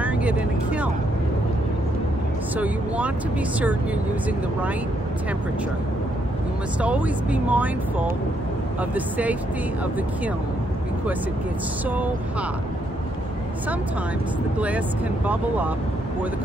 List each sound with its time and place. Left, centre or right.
0.0 s speech: centre
2.5 s speech: centre
6.8 s speech: centre
11.9 s speech: centre
15.2 s speech: centre